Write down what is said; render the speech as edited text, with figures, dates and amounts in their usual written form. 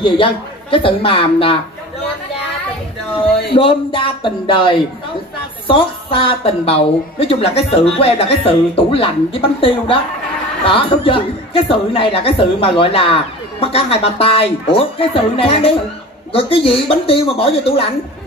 Gì dân? Cái sự mà nè, đơm đa tình đời, xót xa tình bậu. Nói chung là cái sự của em là cái sự tủ lạnh với bánh tiêu đó. Đó, đúng chưa? Cái sự này là cái sự mà gọi là bắt cá hai ba tay. Ủa, cái sự này là đi. Rồi cái gì bánh tiêu mà bỏ vô tủ lạnh?